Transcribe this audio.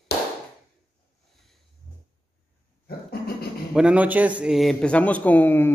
Buenas noches, empezamos con